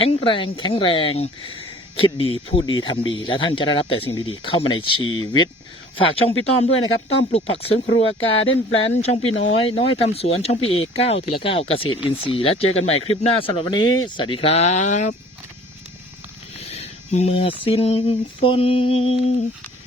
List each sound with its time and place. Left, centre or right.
0.0 s speech: left
6.7 s a sound: left
7.6 s speech: left
8.2 s a sound: left
8.9 s speech: left
16.6 s speech: left